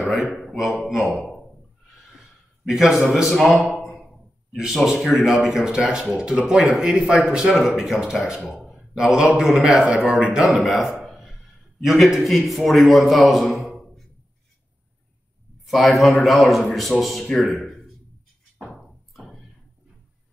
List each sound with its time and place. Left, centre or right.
0.0 s a man's voice: centre
2.7 s a man's voice: centre
4.8 s speech: centre
8.7 s a sound: centre
9.4 s speech: centre
10.4 s a sound: centre
11.8 s a man's voice: centre
15.6 s a man's voice: centre
18.6 s music: centre